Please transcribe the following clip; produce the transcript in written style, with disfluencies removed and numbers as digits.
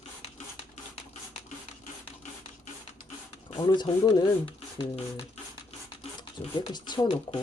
어느 정도는 좀 깨끗이 치워놓고.